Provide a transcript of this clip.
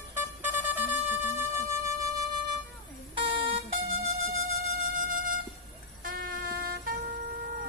(no speech)